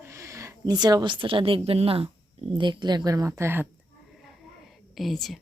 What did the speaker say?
নিচের অবস্থাটা দেখবেন না, দেখলে একবার মাথায় হাত। এই যে।